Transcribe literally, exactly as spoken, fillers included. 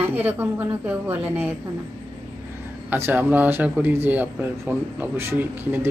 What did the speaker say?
এরকম কোনো কেউ বলে না এখনো। আচ্ছা, আমরা আশা করি যে আপনার ফোন অবশ্যই কিনে দেবে।